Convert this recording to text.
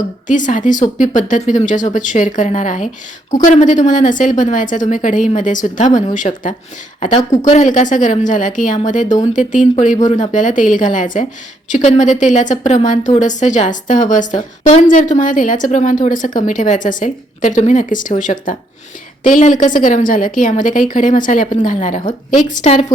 अगदी साधी सोपी पद्धत मी तुमच्यासोबत शेअर करणार आहे. कुकरमध्ये तुम्हाला नसेल बनवायचा, तुम्ही कढईमध्ये सुद्धा बनवू शकता. आता कुकर हलकासा गरम झाला की यामध्ये 2 ते 3 पळी भरून आपल्याला तेल घालायचं आहे. चिकनमध्ये तेलाचं प्रमाण थोडंसं जास्त हवं असतं, पण जर तुम्हाला तेलाचं प्रमाण थोडंसं कमी ठेवायचं असेल तर तुम्ही नक्कीच ठेवू शकता. तेल हलकंसं गरम झालं की यामध्ये काही खडे मसाले आपण घालणार आहोत. एक स्टार.